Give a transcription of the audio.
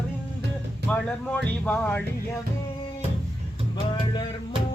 அறிந்து வளர்மொழி வாழியவே. வளர்மொழி.